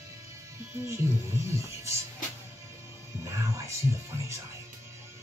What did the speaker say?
She leaves. Now I see the funny side.